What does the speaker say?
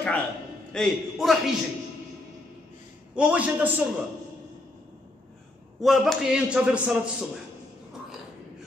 ركعة، أي وراح يجري ووجد السرة وبقي ينتظر صلاة الصبح.